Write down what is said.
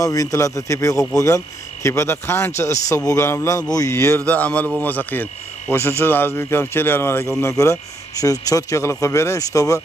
Ventilyator tepaga qo'yib qo'ygan. Tepada qancha issiq bo'lgani bilan bu yerda amal bo'lmasa qiyin. O'shuning uchun Azizbek ukam kelyapman aka, undan ko'ra shu чётко qilib qo'yib beray, чтобы.